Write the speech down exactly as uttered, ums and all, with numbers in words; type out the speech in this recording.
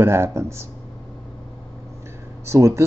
What happens. So what this